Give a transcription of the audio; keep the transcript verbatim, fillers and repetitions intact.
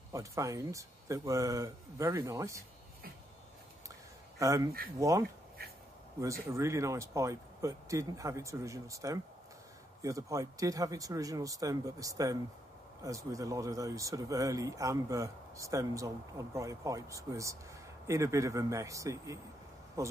I'd found that were very nice. Um, one was a really nice pipe, but didn't have its original stem. The other pipe did have its original stem, but the stem, as with a lot of those sort of early amber stems on, on briar pipes, was in a bit of a mess. It, it wasn't